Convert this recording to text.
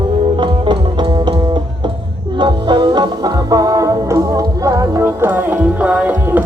ลบตลบมาบ้านลูกหลานอยู่ไกลไกล